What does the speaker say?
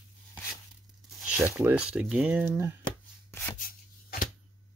Checklist again.